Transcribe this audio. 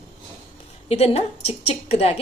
ಇದನ್ನು ಚಿಕ್ಕ ಚಿಕ್ಕದಾಗಿ.